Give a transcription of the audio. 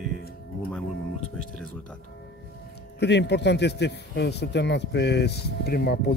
Mult mai mult mă mulțumește rezultatul. Cât de important este să terminați pe prima poziție?